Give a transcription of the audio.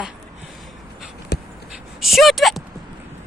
Şut ve.